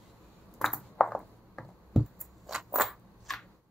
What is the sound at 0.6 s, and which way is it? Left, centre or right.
Ping, centre.